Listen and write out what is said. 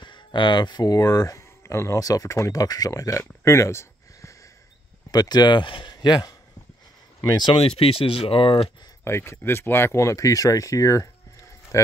for, I don't know, I'll sell it for 20 bucks or something like that. Who knows? But yeah, I mean, some of these pieces are like this black walnut piece right here.